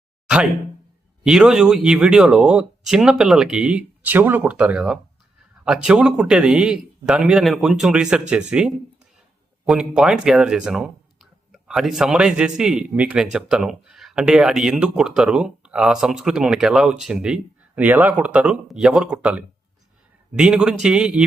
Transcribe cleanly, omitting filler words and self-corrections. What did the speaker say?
Hi, ఈరోజు ఈ వీడియోలో చిన్న పిల్లలకి చెవులు కుడతారు కదా, ఆ చెవులు కుట్టేది దాని మీద నేను కొంచెం రీసెర్చ్ చేసి కొన్ని పాయింట్స్ గ్యాదర్ చేశాను. అది సమ్మరైజ్ చేసి మీకు నేను చెప్తాను. అంటే అది ఎందుకు కుడతారు, ఆ సంస్కృతి మనకి ఎలా వచ్చింది, అది ఎలా కుడతారు, ఎవరు కుట్టాలి, దీని గురించి ఈ.